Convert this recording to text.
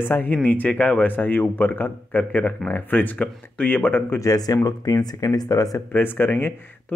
जैसा ही नीचे का है वैसा ही ऊपर का करके रखना है फ्रिज का। तो ये बटन को जैसे हम लोग 3 सेकंड इस तरह से प्रेस करेंगे तो